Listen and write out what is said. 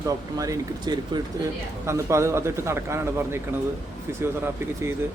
ഡോക്ടർമാർ എനിക്കൊരു ചെരുപ്പ് എടുത്ത് തന്നപ്പോൾ അതിട്ട് നടക്കാനാണ് പറഞ്ഞേക്കണത്. ഫിസിയോതെറാപ്പിക്ക് ചെയ്ത്.